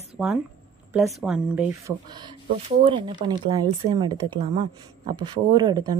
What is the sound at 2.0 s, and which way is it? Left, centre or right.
Speech, centre.